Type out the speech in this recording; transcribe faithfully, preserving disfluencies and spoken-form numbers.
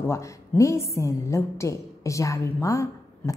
တို့ကနေ့စဉ်လုပ်တဲ့အရာတွေမှာမ